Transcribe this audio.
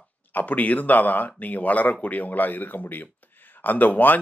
அப்படி இருந்தாதான் நீங்க வளரக்கூடியவங்களா இருக்க முடியும். அந்த வாஞ்ச.